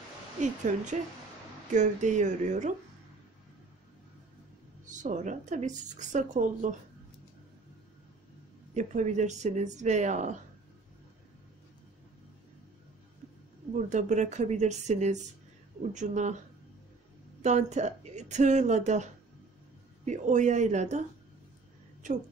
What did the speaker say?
İlk önce gövdeyi örüyorum. Sonra tabii siz kısa kollu yapabilirsiniz veya burada bırakabilirsiniz ucuna dante tığla da bir oyayla da çok.